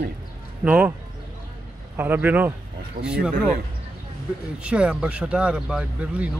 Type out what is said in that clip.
No? Arabi no. Sì, ma però c'è ambasciata araba a Berlino?